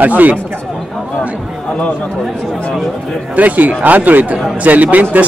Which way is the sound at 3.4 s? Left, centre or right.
Right.